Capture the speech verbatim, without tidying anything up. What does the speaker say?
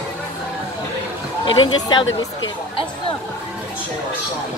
You didn't just sell the biscuit. I saw.